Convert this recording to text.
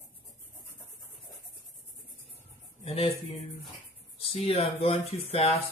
And if you see I'm going too fast,